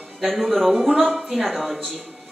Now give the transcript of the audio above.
Dal numero 1 fino ad oggi.